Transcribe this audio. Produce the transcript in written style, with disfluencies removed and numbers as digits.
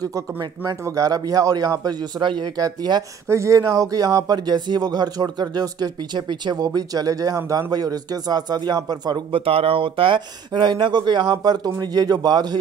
कोई कमिटमेंट वगैरह भी है। और यहाँ पर युसरा ये कहती है कि ये ना हो कि यहाँ पर जैसे ही वो घर छोड़कर जाए उसके पीछे पीछे वो भी चले जाए हमदान भाई। और इसके साथ साथ यहाँ पर फारूक बता रहा होता है रैना को कि यहाँ पर तुमने ये जो बात